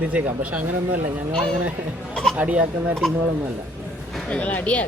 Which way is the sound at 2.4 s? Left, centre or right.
Right.